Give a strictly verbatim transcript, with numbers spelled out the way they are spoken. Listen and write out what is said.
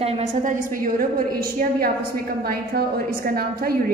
Time ऐसा था जिसमें यूरोप और एशिया भी आपस में कंबाइन था और इसका नाम था।